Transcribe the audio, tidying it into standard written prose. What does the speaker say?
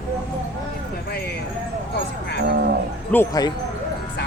เปิดไป95ครับ ลูกไผ สา